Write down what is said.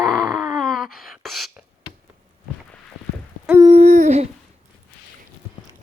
Pşt.